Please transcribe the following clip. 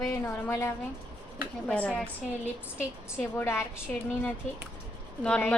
Normal આવે ને પછી આ છે લિપસ્ટિક છે, બહુ ડાર્ક શેડની નથી. નોર્મલ.